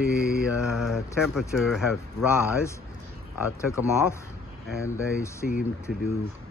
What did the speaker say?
The temperature have rise. I took them off and they seem to do.